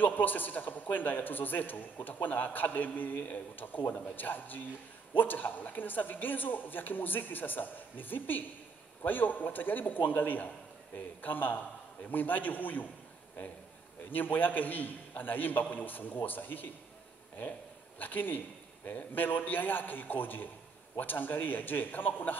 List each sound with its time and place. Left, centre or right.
0.0 s a man's voice: left
14.1 s a man's voice: left